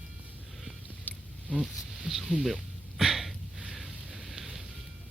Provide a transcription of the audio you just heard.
О, згубив.